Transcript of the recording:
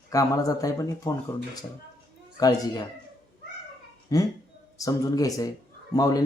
कामाला जाताय पण एक फोन करून विचारा, काळजी घ्या. समजून घ्यायचं आहे माऊलीने.